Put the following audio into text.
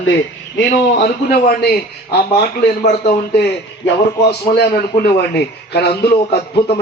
నేను అనుకునేవాడిని, ఆ మాటలు వినబడతా ఉంటే ఎవరి కోసమలే అని అనుకునేవాడిని. కానీ అందులో ఒక అద్భుతమైన